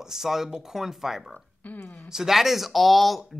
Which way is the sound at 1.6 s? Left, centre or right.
Left.